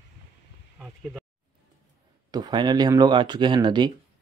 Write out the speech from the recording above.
तो फाइनली हम लोग आ चुके हैं नदी।